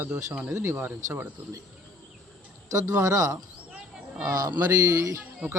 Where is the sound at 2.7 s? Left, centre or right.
Right.